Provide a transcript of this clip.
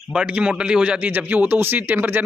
Bird की mortality हो जाती है, जबकि वो तो उसी टेम्परेचर।